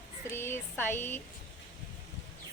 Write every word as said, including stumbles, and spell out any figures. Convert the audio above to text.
Shri Sai.